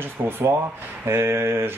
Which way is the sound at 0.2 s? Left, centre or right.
Right.